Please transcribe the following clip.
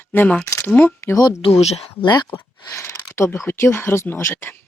нема. Тому його дуже легко, хто би хотів, розмножити.